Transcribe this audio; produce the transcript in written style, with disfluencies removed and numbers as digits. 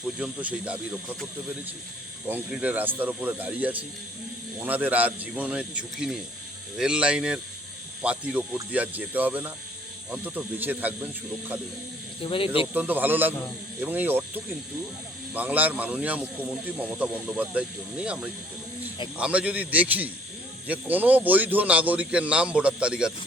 পর্যন্ত সেই দাবি রক্ষা করতে পেরেছি। কংক্রিটের রাস্তার ওপরে দাঁড়িয়ে আছি। ওনাদের আর জীবনের ঝুঁকি নিয়ে রেল লাইনের পাতির ওপর দিয়ে আর যেতে হবে না, অন্তত বেঁচে থাকবেন, সুরক্ষা দেবেন। এটা অত্যন্ত ভালো লাগলো। এবং এই অর্থ কিন্তু বাংলার মাননীয় মুখ্যমন্ত্রী মমতা বন্দ্যোপাধ্যায়ের জন্যই আমরা দিতে পেরেছি। আমরা যদি দেখি যে কোনো বৈধ নাগরিকের নাম ভোটার তালিকা থেকে।